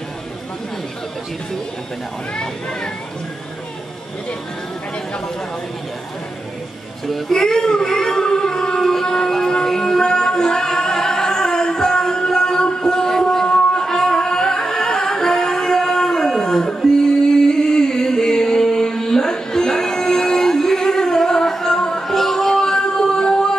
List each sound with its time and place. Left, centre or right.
7.1 s child singing: centre
12.8 s a sound: centre
13.8 s music: centre
22.0 s music: centre